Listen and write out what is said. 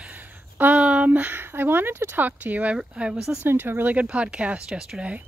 I wanted to talk to you. I was listening to a really good podcast yesterday.